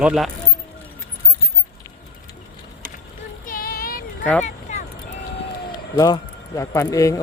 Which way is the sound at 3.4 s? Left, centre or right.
Left.